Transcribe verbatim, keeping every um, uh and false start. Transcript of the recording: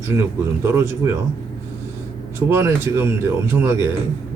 집중력도 좀 떨어지고요. 초반에 지금 이제 엄청나게.